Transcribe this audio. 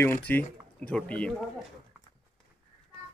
ऊंची झोटी है।